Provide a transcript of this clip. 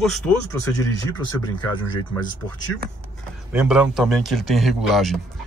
Gostoso para você dirigir, para você brincar de um jeito mais esportivo. Lembrando também que ele tem regulagem.